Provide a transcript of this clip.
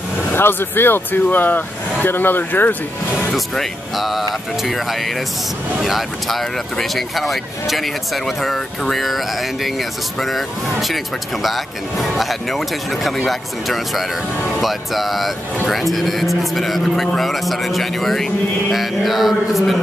How's it feel to get another jersey? Feels great. After a 2-year hiatus, you know, I'd retired after Beijing, kind of like Jenny had said with her career ending as a sprinter, she didn't expect to come back, and I had no intention of coming back as an endurance rider. But granted, it's been a quick road. I started in January, and it's been